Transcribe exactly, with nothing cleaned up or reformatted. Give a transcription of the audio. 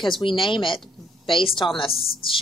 Because we name it based on the